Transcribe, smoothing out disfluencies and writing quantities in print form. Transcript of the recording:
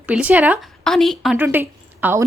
పిలిచారా అని అంటుంటే, అవును.